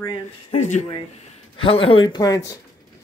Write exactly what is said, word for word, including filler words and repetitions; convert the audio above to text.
Branched anyway. How, how many plants?